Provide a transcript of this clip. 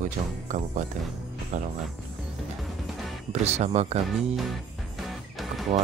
Bojong, Kabupaten Pekalongan. Bersama kami Kepala.